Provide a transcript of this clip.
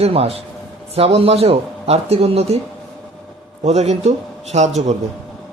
মাস, শ্রাবণ মাসেও আর্থিক উন্নতি ওদের কিন্তু সাহায্য করবে।